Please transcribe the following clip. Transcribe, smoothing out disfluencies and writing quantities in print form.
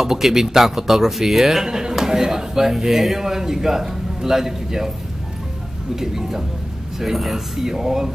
Bukit Bintang photography, yeah. Yeah, but everyone you got Elijah Pujau, Bukit Bintang, so you can see all.